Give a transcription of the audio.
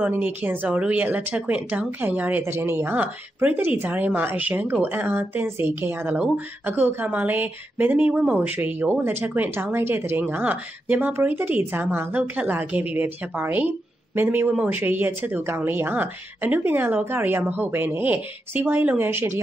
နီနီခင်ဇော်တို့ရဲ့လက်ထပ်ခွင့်တောင်းခံရတဲ့သတင်းတွေကပရိသတ်တွေကြားထဲမှာအရန်ကိုအံ့အားသင့်စေခဲ့ရသလိုအခုအခါမှာလဲမင်းသမီးဝတ်မှုံရွှေကိုလက်ထပ်ခွင့်တောင်းလိုက်တဲ့သတင်းကမြန်မာပရိသတ်တွေကြားမှာလှုပ်ခတ်လာခဲ့ပြီပဲဖြစ်ပါတယ်။မင်းသမီးဝတ်မှုံရွှေရဲ့ချစ်သူကောင်လေးကအမှုပညာလောကတွေကမဟုတ်ဘဲနဲ့စီးပွားရေးလုပ်ငန်းရှင်တ